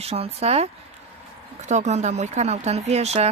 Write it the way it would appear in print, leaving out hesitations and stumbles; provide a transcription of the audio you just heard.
Miesiące. Kto ogląda mój kanał, ten wie, że